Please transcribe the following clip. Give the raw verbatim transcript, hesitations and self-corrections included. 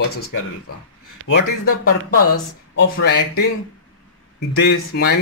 Cos square alpha. What is the purpose of writing this minus?